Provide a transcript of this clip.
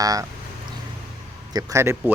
เจ็บไข้ได้ป่วย